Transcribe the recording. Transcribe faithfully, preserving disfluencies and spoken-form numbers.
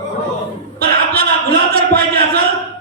पण आपल्याला गुलाल जर पाहिजे असेल.